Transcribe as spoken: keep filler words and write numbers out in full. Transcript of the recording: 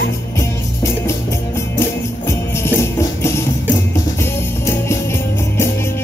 (no speech)